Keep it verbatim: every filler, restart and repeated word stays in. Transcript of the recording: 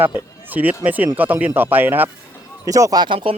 ครับชีวิตไม่สิ้นก็ต้องดิ้นต่อไปนะครับ พี่โชคฝากคำคม